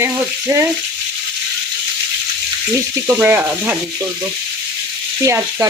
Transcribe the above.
হচ্ছে মিষ্টি কুমড়া ভাজি করব, পেঁয়াজ।